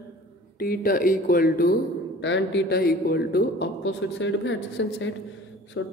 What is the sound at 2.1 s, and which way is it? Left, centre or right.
Speech, left.